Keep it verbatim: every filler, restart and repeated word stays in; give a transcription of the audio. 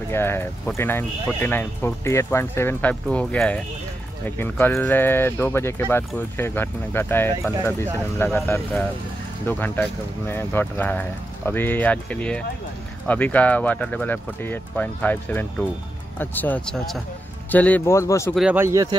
गया है forty nine forty nine forty eight point seven five two हो गया है, लेकिन कल दो बजे के बाद कुछ घट घटा है, पंद्रह बीस एम एम लगातार का दो घंटा में घट रहा है। अभी आज के लिए अभी का वाटर लेवल है forty eight point five seven two. अच्छा अच्छा अच्छा, चलिए बहुत बहुत शुक्रिया भाई। ये थे।